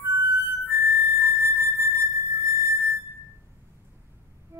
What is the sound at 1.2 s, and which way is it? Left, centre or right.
Music, right.